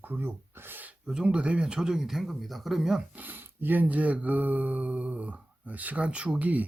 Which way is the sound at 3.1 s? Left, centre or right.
Right.